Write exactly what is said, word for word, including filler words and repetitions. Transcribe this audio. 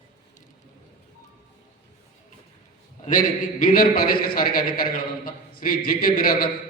ಅದೇ ರೀತಿ ಬೀದರ್ ಪ್ರಾದೇಶಿಕ ಸಾರಿಗೆ ಅಧಿಕಾರಿಗಳಾದಂಥ ಶ್ರೀ ಜಿ ಕೆ ಬಿರಾದರ್.